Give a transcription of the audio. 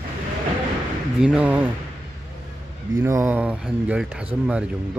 민어 한 15마리 정도.